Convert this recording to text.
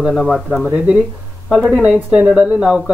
ಮಾತ್ರ ಮರೆಯದಿರಿ. Already 9th ಸ್ಟ್ಯಾಂಡರ್ಡಲ್ಲಿ ನಾವು.